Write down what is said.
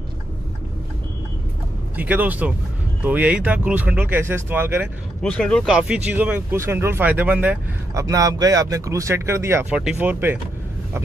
ठीक है दोस्तों, तो यही था क्रूज़ कंट्रोल कैसे इस्तेमाल करें। क्रूज़ कंट्रोल काफ़ी चीज़ों में क्रूज़ कंट्रोल फ़ायदेमंद है। अपना आप गए, आपने क्रूज़ सेट कर दिया 44 पे।